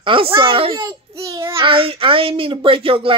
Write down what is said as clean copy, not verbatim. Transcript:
I'm sorry. I ain't mean to break your glass.